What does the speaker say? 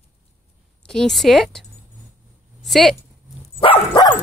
Can you sit? Sit.